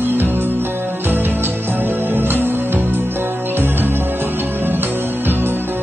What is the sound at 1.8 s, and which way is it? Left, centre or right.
Music, right.